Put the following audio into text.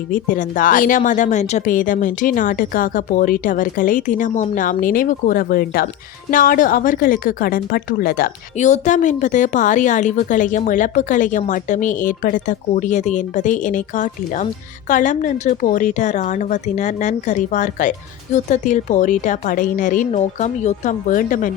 தெரிவித்திருந்தார். இன மதம் என்ற பேதமின்றி நாட்டுக்காக போரிட்டவர்களை தினமும் நாம் நினைவு கூற வேண்டும். நாடு அவர்களுக்கு கடன்பட்டுள்ளது. யுத்தம் என்பது பாரிய அழிவுகளையும் இழப்புகளையும் மட்டுமே ஏற்படுத்தக்கூடியது என்பதை என்னை காட்டிலும் களம் நின்று போரிட்ட இராணுவத்தினர் நன்கறிவார்கள். யுத்தத்தில் போரிட்ட படையினரின் நோக்கம் யுத்தம் வேண்டும்.